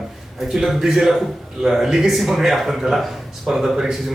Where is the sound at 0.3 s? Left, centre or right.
Centre.